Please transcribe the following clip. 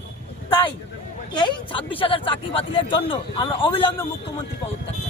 তাই এই 26,000 চাকরি বাতিলের জন্য আমরা অবিলম্বে মুখ্যমন্ত্রী পদত্যাগ চাই।